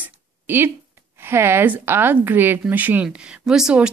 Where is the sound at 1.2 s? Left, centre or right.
Right.